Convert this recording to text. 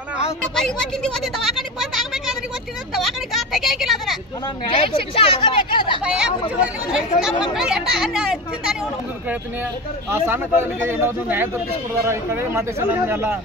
ಇವತ್ತಿನ ದವಾಖಾನೆ ಬಂದ್ ಆಗ್ಬೇಕಾದ್ರೆ ಇವತ್ತಿನ ದವಾಖಾನೆ ತೆಗಿಯಂಗಿಲ್ಲ ಅದನ್ನ. ಶಿಕ್ಷೆ ಆಗಬೇಕಾದ ಭಯ ಮುಚ್ಚಿ ಕೇಳ್ತೀನಿ, ಆ ಸಣ್ಣ ಕಡೆಗೆ ಏನಾದ್ರು ನ್ಯಾಯ ದೊರಕಿಸ್ಕೊಡ್ದಾರ ಈ ಕಡೆ ಮಾದೇಶ ನಮ್ಗೆಲ್ಲ.